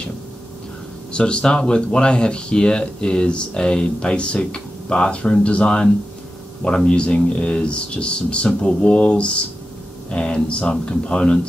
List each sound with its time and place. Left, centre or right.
1.1 s speech: centre